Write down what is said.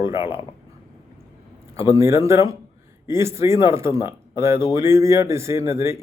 ഒരാളാണ്. അപ്പം നിരന്തരം ഈ സ്ത്രീ നടത്തുന്ന, അതായത് ഒലീവിയ ഡിസൈനെതിരെ